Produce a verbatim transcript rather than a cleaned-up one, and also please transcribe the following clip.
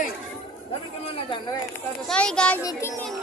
Sorry guys, I think you